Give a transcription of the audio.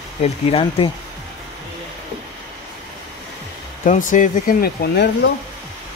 El tirante. Entonces déjenme ponerlo.